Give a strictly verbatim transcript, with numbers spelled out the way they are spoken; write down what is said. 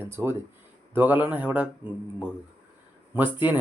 यांचं हो दे. दोघाला ना एवढा म- मस्ती नाही.